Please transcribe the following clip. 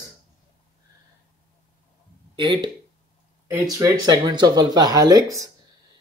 Eight straight segments of alpha helix.